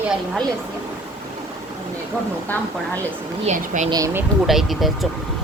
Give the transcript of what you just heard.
તૈયારી હાલે છે અને ઘરનું કામ પણ હાલે છે. હિયાંશભાઈને મેં ઉડાવી દીધા. જો.